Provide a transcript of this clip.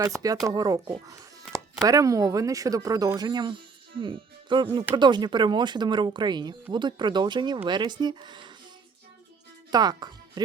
25-го року. Перемовини щодо продовження, ну, продовження перемовин щодо миру в Україні будуть продовжені в вересні. Так.